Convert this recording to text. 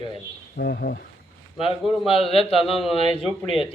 હા હા. મારા ગુરુ મહારાજ રહેતા, નાનો નાની ઝૂંપડી હતી.